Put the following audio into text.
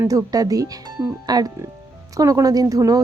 ধূপটা দিই। আর কোনো কোনো দিন ধুনোও।